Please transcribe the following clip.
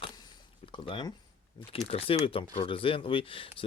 Підкладаємо. Він такий красивий, там прорезиновий.